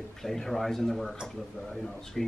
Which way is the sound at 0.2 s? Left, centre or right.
Centre.